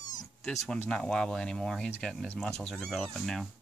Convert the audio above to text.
This one's not wobbly anymore. He's getting his muscles are developing now.